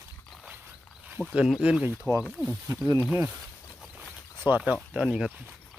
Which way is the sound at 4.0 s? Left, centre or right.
Right.